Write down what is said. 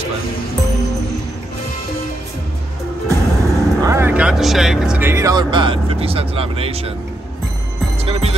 All right, got to shake. It's an $80 bet, 50 cent denomination. It's going to be the